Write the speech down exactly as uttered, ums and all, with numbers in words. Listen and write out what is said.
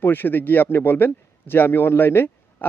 পরিষদে গিয়ে আপনি বলবেন যে আমি অনলাইনে।